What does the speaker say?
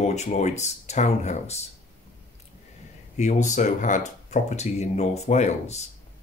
George Lloyd's townhouse. He also had property in North Wales.